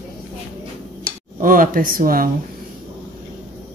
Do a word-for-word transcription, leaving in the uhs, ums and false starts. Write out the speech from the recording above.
Ó, pessoal.